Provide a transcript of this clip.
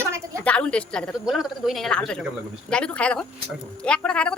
দারুণ টেস্ট লাগে। তো বললাম না, তোর দই নেই, আরো টেস্ট। কেমন লাগলো? যাই, একটু খাইয়া দেখো, এক ফোঁটা খাইয়া দেখো।